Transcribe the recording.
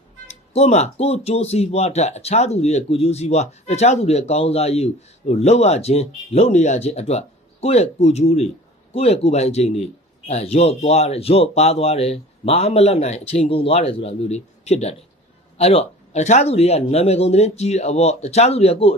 ကိုမှကိုကျိုးစီးပွားထက်အခြားသူတွေရဲ့ကိုကျိုးစီးပွားတခြားသူတွေရဲ့ကောင်းစားရေးကိုလုပ်ရခြင်းလုပ်နေရခြင်းအတွက်ကိုယ့်ရဲ့ကိုကျိုးတွေကိုယ့်ရဲ့ကိုယ်ပိုင်အချိန်တွေအဲလျော့သွားတယ်လျော့ပါသွားတယ်မအားမလပ်နိုင်အချိန်ကုန်သွားတယ်ဆိုတာမျိုးတွေဖြစ်တတ်တယ်အဲ့တော့တခြားသူတွေကနာမည်ဂုဏ်သတင်းကြီးအဘောတခြားသူတွေကကို